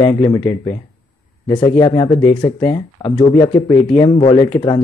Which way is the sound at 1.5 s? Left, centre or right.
Centre.